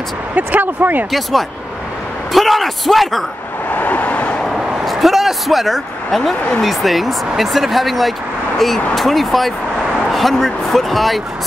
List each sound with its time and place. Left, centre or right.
0.4 s speech: right
2.3 s speech: centre
3.7 s vehicle: left
4.8 s a sound: centre
6.6 s speech: centre